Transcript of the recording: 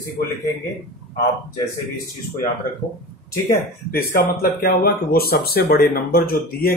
इसी को लिखेंगे, आप जैसे भी इस चीज को याद रखो, ठीक है। तो इसका मतलब क्या हुआ कि वो सबसे बड़े नंबर जो दिए।